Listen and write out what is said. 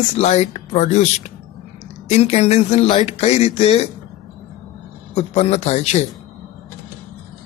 Light produced? Incandescent light કઈ રીતે ઉત્પન્ન થાય છે?